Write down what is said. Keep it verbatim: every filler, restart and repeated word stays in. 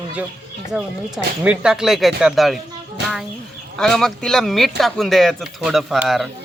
जेव. जाऊन विचार. मीठ टाकलंय काय त्या डाळीत? नाही. अगं, मग तिला मीठ टाकून द्यायचं थोडंफार.